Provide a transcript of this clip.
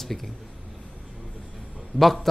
Speaking. Bhakta.